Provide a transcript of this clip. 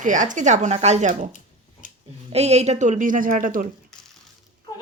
আজকে যাবো না, কাল যাবো। এইটা তোল, বিছনা ঝাড়াটা তোল।